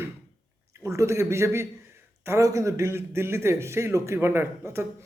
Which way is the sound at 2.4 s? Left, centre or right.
Right.